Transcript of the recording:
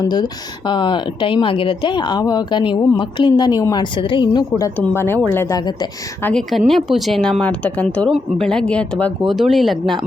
ಒಂದು ಟೈಮ್ ಆಗಿರುತ್ತೆ. ಆವಾಗ ನೀವು ಮಕ್ಕಳಿಂದ ನೀವು ಮಾಡಿಸಿದ್ರೆ ಇನ್ನೂ ಕೂಡ ತುಂಬಾ ಒಳ್ಳೆಯದಾಗುತ್ತೆ. ಹಾಗೆ ಕನ್ಯಾ ಪೂಜೆಯನ್ನು ಮಾಡ್ತಕ್ಕಂಥವ್ರು ಬೆಳಗ್ಗೆ ಅಥವಾ ಗೋಧೂಳಿ ಲಗ್ನ.